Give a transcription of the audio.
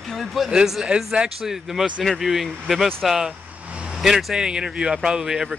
This is actually the most entertaining interview I probably ever